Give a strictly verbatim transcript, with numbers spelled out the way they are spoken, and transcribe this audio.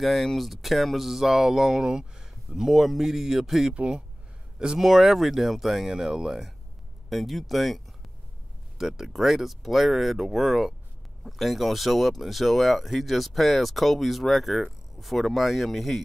Games, the cameras is all on them, more media people. It's more every damn thing in L A. And you think that the greatest player in the world ain't gonna show up and show out? He just passed Kobe's record for the Miami Heat.